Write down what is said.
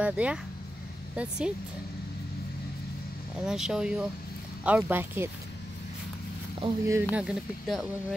But yeah, that's it. And I'll show you our bucket. Oh, you're not gonna pick that one, right?